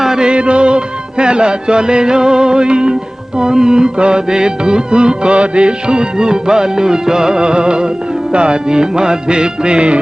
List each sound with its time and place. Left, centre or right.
0.0 s music: centre
0.3 s music: right